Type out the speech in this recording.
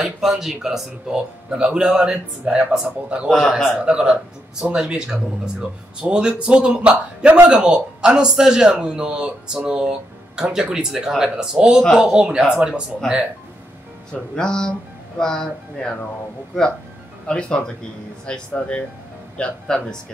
一般人からすると、なんか浦和レッズがやっぱサポーターが多いじゃないですか。だからそんなイメージかと思ったんですけど、相当、まあ山雅もあのスタジアムのその観客率で考えたら相当ホームに集まりますもんね。そう、浦和はね、僕はアビスパの時サイスタでやったんですけ